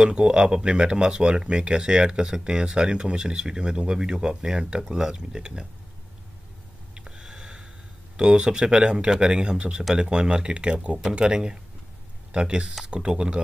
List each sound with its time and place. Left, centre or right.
0.0 s speech: right
6.9 s a sound: centre
8.2 s speech: right